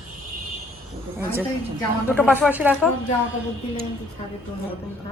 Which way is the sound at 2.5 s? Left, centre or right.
Centre.